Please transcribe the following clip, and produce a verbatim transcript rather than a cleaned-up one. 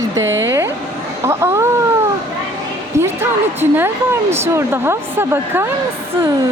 De aa, bir tane tünel varmış orada Hafsa, bakar mısın?